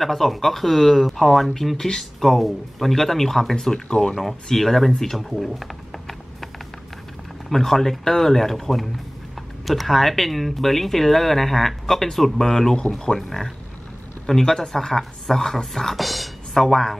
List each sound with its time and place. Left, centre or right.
0.0 s speech: centre
4.2 s speech: centre
5.1 s a sound: centre
7.4 s speech: centre
14.2 s speech: centre